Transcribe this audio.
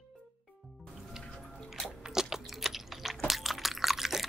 (no speech)